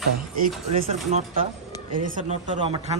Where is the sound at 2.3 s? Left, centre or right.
Centre.